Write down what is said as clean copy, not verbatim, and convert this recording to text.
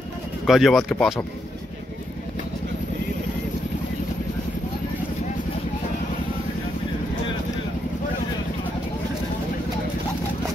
गाजियाबाद के पास अब।